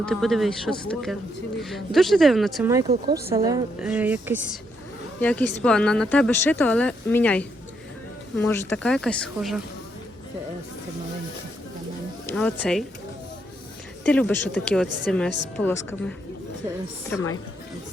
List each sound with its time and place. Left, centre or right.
0.0 s speech: centre
2.9 s speech: right
3.2 s a woman's voice: centre
5.2 s speech: centre
12.3 s speech: centre
14.0 s speech: centre